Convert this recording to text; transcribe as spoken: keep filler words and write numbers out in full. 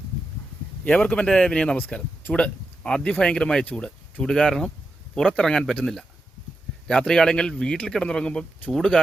ഏവർക്കും എന്റെ വിനയ നമസ്കാരം. ചൂട്, അതിഭയങ്കരമായ ചൂട്. ചൂട് കാരണം പുറത്തിറങ്ങാൻ പറ്റുന്നില്ല. രാത്രികാലങ്ങളിൽ വീട്ടിൽ കിടന്നുറങ്ങുമ്പം ചൂട്.